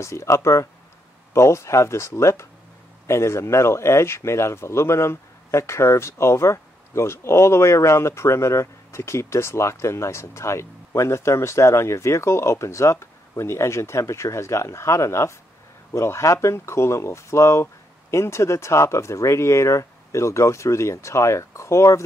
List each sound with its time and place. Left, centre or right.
0.0 s speech: left